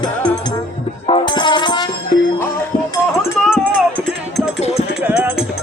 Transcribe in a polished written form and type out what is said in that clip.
ভালো মন্দ বিচার করিবেন।